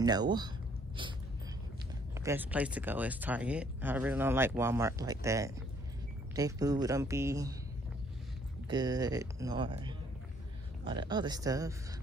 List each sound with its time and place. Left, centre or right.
0.0 s speech: centre
2.1 s speech: centre
8.6 s speech: centre